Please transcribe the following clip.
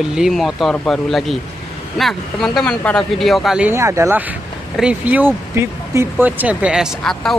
Beli motor baru lagi. Nah teman-teman, pada video kali ini adalah review Beat tipe CBS atau